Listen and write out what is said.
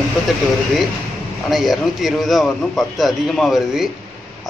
38 வருது. ஆனால் 220 தான் வரணும், 10 அதிகமாக வருது.